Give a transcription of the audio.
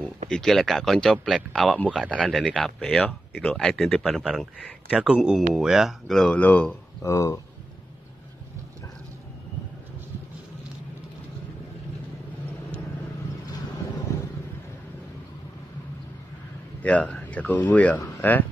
Iki lek gak kon coplek, awakmu gak tak kandhani kabeh ya. Iki lho, ayo diintip bareng-bareng. Jagung ungu ya. Lho lho. Oh. Ya, jagung ungu ya.